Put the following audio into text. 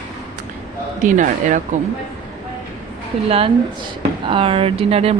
Dinner এরকম। তো lunch আর ডিনারের।